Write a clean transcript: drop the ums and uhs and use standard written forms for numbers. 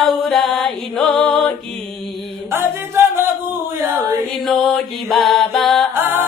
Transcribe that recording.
Inoki. Achitanga kuuya we. Inoki baba.